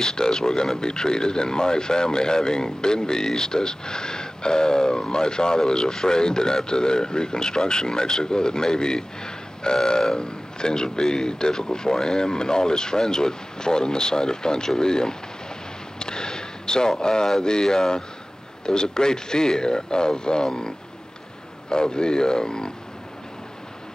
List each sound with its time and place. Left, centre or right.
0.0 s speech: left
16.0 s a sound: left
17.0 s speech: left